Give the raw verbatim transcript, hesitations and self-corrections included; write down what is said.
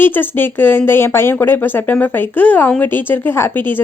Teachers டேக்கு இந்த என் பையன் கூட இப்போ செப்டம்பர் ஃபைவ்க்கு அவங்க டீச்சருக்கு ஹாப்பி டீச்சர்ஸ்.